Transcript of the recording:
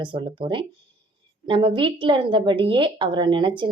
சொல்ல போகிறேன். நம்ம வீட்டில் இருந்தபடியே அவரை நினச்சி.